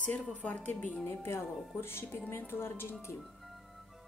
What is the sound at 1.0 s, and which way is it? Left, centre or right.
A woman's voice, left.